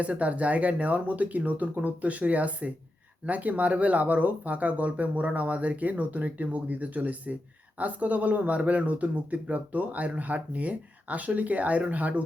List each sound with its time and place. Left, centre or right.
0.0 s speech: right